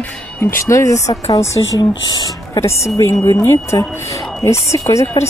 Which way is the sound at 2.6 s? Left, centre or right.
Left.